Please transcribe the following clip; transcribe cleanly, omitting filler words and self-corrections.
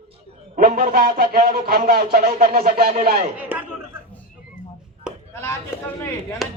Number 10चा खेळाडू खामगाव चढाई करण्यासाठी आलेला आहे.